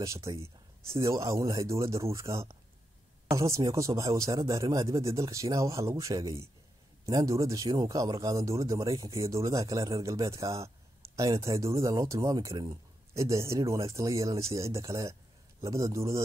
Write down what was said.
Gashatay sidii u caawin lahayd dowladda Ruushka. Rasmiga ka soo baxay wasaaradda arrimaha dibadda ee dalka Shiinaha waxaa lagu sheegay inaan dowladda Shiinuhu ka amar qaadan dowladda Maraykanka iyo dowladaha kale reer galbeedka ah, ayna tahay dowladan loo tilmaami karin cidda ay xiriir wanaagsan la yeelanaysa iyo cidda kale labada dowladood.